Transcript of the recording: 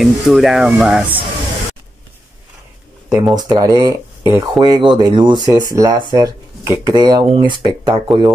Aventura más. Te mostraré el juego de luces láser que crea un espectáculo.